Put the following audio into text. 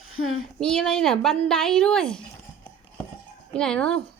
มีอะไรน่ะ บันไดด้วย มีไหนเนาะ